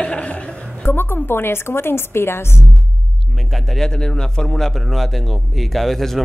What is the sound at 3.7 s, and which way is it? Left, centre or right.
Speech, centre.